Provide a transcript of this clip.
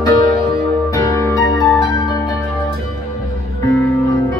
(no speech)